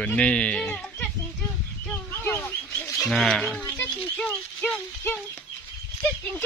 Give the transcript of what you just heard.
Nih. Nah.